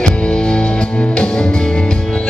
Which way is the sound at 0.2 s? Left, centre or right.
Centre.